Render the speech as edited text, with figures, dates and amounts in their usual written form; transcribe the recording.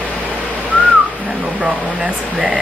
Got no bra on, that's bad.